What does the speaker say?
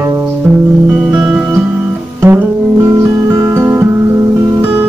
(no speech)